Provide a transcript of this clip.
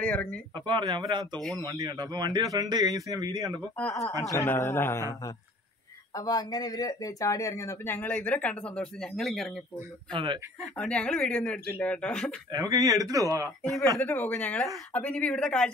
ഇറങ്ങി. അപ്പൊ പറഞ്ഞു അവരാ തോന്നുന്നു വണ്ടി കണ്ടു. അപ്പൊ വണ്ടിയുടെ ഫ്രണ്ട് കഴിഞ്ഞ ദിവസം ഞാൻ വീഡിയോ കണ്ടപ്പോ മനസ്സിലായി. അപ്പൊ അങ്ങനെ ഇവര് ചാടി ഇറങ്ങി വന്നു. അപ്പൊ ഞങ്ങൾ ഇവരെ കണ്ട സന്തോഷത്തിൽ ഞങ്ങൾ ഇങ്ങ് ഇറങ്ങി പോന്നു. അതെ, അതുകൊണ്ട് ഞങ്ങൾ വീഡിയോ ഒന്നും എടുത്തില്ല കേട്ടോ. നമുക്ക് ഇനി എടുത്തിട്ട് പോകാം. ഇനി എടുത്തിട്ട് പോകും ഞങ്ങള്. അപ്പൊ ഇനി ഇവിടുത്തെ കാഴ്ച.